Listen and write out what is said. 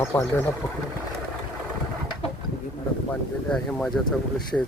पाल्याला पकडून बांधलेले आहे माझ्या जवळ शेज.